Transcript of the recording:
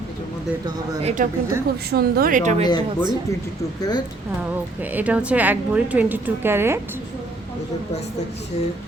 এটার মধ্যে এটা হবে। এটাও কিন্তু খুব সুন্দর। এটা ওয়েটটা হচ্ছে 22 ক্যারেট। হ্যাঁ, ওকে। এটা হচ্ছে 1 ভরি 22 ক্যারেট। এটার প্রাইস থাকছে।